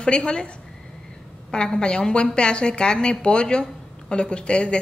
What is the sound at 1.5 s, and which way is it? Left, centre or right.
A woman's voice, centre.